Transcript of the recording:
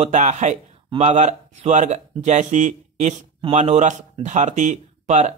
होता है, मगर स्वर्ग जैसी इस मनोरस धरती पर।